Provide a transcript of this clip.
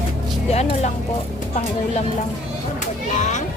Di ano lang po, pang-ulam lang. Lang.